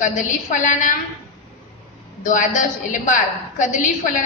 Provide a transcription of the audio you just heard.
કદલી ફલાનામ દ્વાદશ એટલે 12. કદલી ફલ.